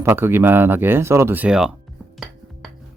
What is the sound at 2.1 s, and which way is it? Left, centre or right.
Music, centre.